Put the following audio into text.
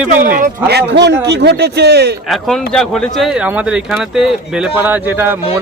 এখন কি ঘটেছে? এখন যা ঘটেছে, আমাদের এখানেতে বেলেপাড়া যেটা মোড়।